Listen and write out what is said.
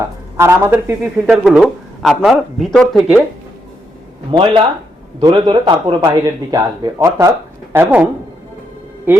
আর আমাদের পিপি ফিল্টারগুলো আপনার ভিতর থেকে ময়লা ধরে ধরে তারপরে বাহিরের দিকে আসবে, অর্থাৎ এবং এই।